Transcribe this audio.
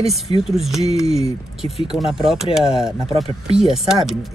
Aqueles filtros que ficam na própria pia, sabe?